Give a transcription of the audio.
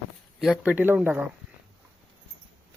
एक पेटी लावून टाका.